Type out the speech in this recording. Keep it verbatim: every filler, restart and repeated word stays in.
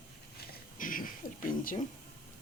ഒരു പിഞ്ചും.